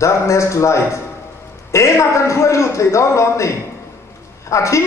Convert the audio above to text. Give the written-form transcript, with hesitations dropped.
Darkness to light. Engah kan hruai lut thei dawn lawm ni? A thim.